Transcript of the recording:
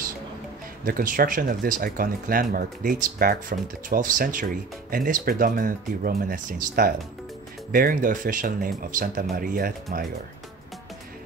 The construction of this iconic landmark dates back from the 12th century and is predominantly Romanesque in style, bearing the official name of Santa Maria Mayor.